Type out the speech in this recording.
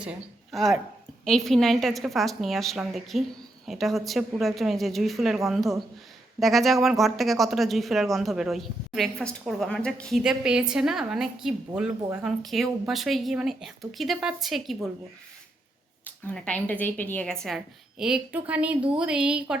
আর এই ফিনাইলটা আজকে ফার্স্ট নিয়ে আসলাম, দেখি। এটা হচ্ছে পুরো একদম এই যে জুঁই ফুলের গন্ধ। দেখা যাক আমার ঘর থেকে কতটা জুঁই ফুলের গন্ধ বেরোয়। ব্রেকফাস্ট করবো, আমার যা খিদে পেয়েছে না, মানে কি বলবো, এখন খেয়ে অভ্যাস হয়ে গিয়ে মানে এত খিদে পাচ্ছে কি বলবো, মানে টাইমটা যেই পেরিয়ে গেছে। আর একটুখানি দুধ এই কটা।